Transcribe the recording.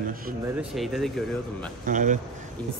Bunları şeyde de görüyordum ben. Ha, evet.